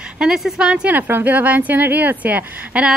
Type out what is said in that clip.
And this is Valentina from Villa Valentina Realty. And I